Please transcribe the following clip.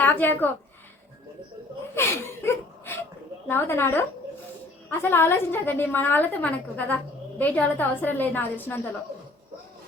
Clap చేయకు. నవ్వుతున్నాడు. అసలు ఆలోచించకండి, మన వాళ్ళతో మనకు కదా, బయట వాళ్ళతో అవసరం లేదు నాకు తెలిసినంతలో.